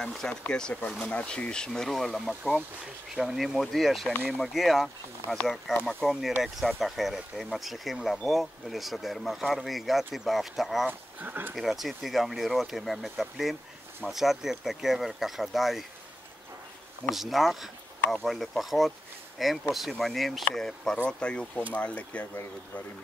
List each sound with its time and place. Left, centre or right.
0.0 s speech: centre
10.9 s speech: right
11.5 s speech: centre
17.1 s speech: centre; by 22.2 s left